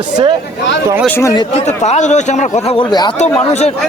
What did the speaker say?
এসছে তো আমাদের সঙ্গে নেতৃত্ব তাজ রয়েছে, আমরা কথা বলবো। এত মানুষের।